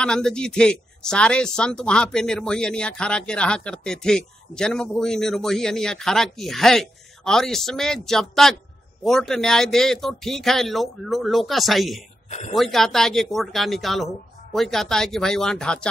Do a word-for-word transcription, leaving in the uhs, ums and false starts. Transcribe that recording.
आनंद जी थे, सारे संत वहां पे निर्मोही अनी अखाड़ा के रहा करते थे। जन्मभूमि निर्मोही अनी अखाड़ा की है और इसमें जब तक कोर्ट न्याय दे तो ठीक है, लो, लो, लोकाशाही है। कोई कहता है कि कोर्ट का निकाल हो, कोई कहता है कि भाई वहाँ ढांचा।